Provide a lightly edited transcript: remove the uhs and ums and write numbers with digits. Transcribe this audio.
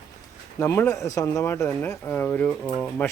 നമ്മൾ സ്വന്തമായിട്ട് തന്നെ ഒരു.